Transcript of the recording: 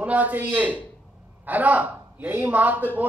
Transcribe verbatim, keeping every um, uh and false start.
होना चाहिए, है ना, यही महत्वपूर्ण।